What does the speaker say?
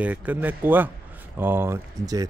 끝냈고요. 이제.